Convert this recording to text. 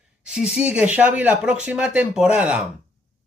Si sigue Xavi la próxima temporada.